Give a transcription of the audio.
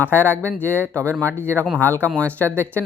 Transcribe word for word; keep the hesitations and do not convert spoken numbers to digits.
মাথায় রাখবেন যে টবের মাটি যেরকম হালকা ময়েশ্চার দেখছেন।